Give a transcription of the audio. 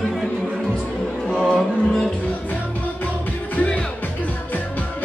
Here we go.